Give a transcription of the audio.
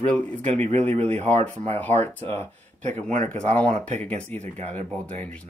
It's going to be really, really hard for my heart to pick a winner because I don't want to pick against either guy. They're both dangerous, man.